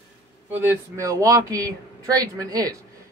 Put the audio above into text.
for this Milwaukee Tradesman is.